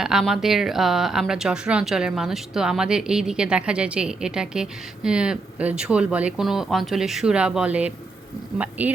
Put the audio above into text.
আমরা যশোর অঞ্চলের মানুষ, তো আমাদের এই দিকে দেখা যায় যে এটাকে ঝোল বলে, কোনো অঞ্চলে সুরা বলে, বা।